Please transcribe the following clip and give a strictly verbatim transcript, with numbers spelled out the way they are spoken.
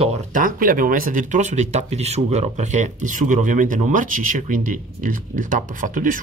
Torta. Qui l'abbiamo messa addirittura su dei tappi di sughero, perché il sughero ovviamente non marcisce, quindi il, il tappo è fatto di sughero.